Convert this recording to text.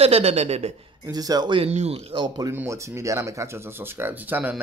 Dɛdɛdɛdɛdɛ. Nti sɛ woyɛ new ɛwɔ Poleeno Multimedia na meka kyerɛ sɛ subscribe to channel no.